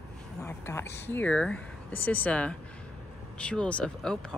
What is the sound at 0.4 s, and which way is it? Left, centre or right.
Speech, centre.